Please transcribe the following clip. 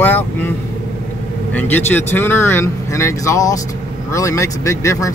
Out and get you a tuner and an exhaust. It really makes a big difference.